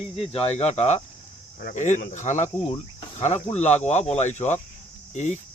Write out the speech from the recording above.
এই যে জায়গাটা, এর খানাকুল লাগোয়া বলাইচক, এই।